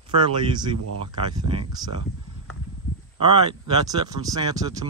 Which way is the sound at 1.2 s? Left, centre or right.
Centre.